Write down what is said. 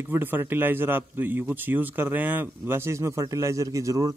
Liquid fertiliser आप कुछ use कर रहे हैं, वैसे इसमें फर्टिलाइजर की जरूरत।